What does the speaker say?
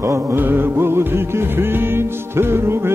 Был дикий финстер.